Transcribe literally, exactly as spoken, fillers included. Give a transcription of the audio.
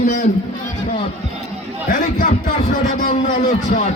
Shot, helicopter shot এবং no look shot.